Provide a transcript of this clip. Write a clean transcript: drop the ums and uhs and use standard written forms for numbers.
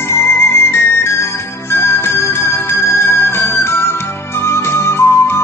(no speech)